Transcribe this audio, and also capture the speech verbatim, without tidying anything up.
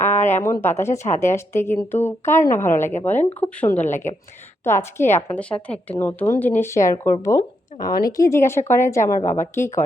আর এমন বাতাসে ছাদে আসতে কিন্তু কার না ভালো লাগে বলেন, খুব সুন্দর লাগে। তো আজকে আপনাদের সাথে একটা নতুন জিনিস শেয়ার করব। অনেকেই জিজ্ঞাসা করে যে আমার বাবা কী করে।